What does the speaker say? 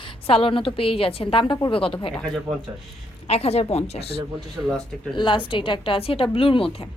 সালোয়ার তো পেয়ে যাচ্ছেন। দামটা পড়বে কত ভাইটা? 1050। 1050। 1050-এর লাস্ট একটা। লাস্ট এটা একটা আছে, এটা ব্লুর মধ্যে।